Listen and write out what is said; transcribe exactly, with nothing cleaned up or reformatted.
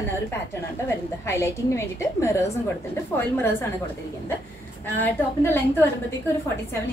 ഒരു പാറ്റേൺ ആണ് വരുന്നത്. ഹൈലൈറ്റിങ്ങിന് വേണ്ടിയിട്ട് മിറേഴ്സും കൊടുത്തിട്ടുണ്ട്. ഫോയിൽ മിറേഴ്സ് ആണ് കൊടുത്തിരിക്കുന്നത്. ടോപ്പിന്റെ ലെങ്ത് വരുമ്പോഴത്തേക്ക് ഒരു ഫോർട്ടി സെവൻ.